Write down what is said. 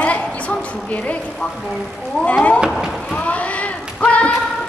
이 손 두 개를 이렇게 꽉 모으고 꽉!